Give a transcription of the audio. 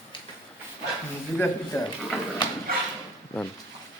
জিজ্ঞাসা।